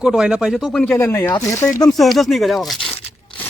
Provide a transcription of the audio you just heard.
Coat व्हायला पाहिजे, तो पण केलेला नाही. आता हे तर एकदम सहजच निघाले बघा.